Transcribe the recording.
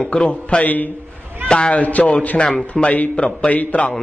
គ្រោះភ័យ តើចូលឆ្នាំថ្មីប្រពៃត្រង់